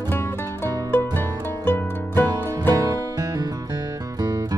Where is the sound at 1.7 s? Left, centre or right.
Left.